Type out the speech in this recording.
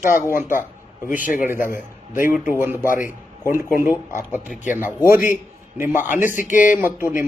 ಆಗುವಂಥ ವಿಷಯಗಳಿದ್ದಾವೆ. ದಯವಿಟ್ಟು ಒಂದು ಬಾರಿ ಕೊಂಡ್ಕೊಂಡು ಆ ಪತ್ರಿಕೆಯನ್ನು ಓದಿ ನಿಮ್ಮ ಅನಿಸಿಕೆ ಮತ್ತು ನಿಮ್ಮ.